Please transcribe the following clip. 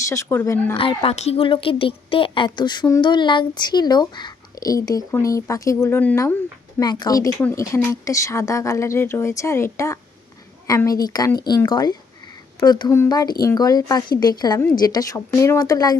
বিশ্বাস করবেন না। আর পাখিগুলোকে দেখতে এত সুন্দর লাগছিল। এই দেখুন, এই পাখিগুলোর নাম ম্যাকাও। এই দেখুন, এখানে একটা সাদা কালারের রয়েছে, আর এটা আমেরিকান ঈগল। প্রথমবার ঈগল পাখি দেখলাম, যেটা স্বপ্নের মতো।